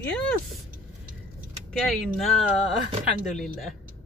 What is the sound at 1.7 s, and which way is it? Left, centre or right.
Speech, centre.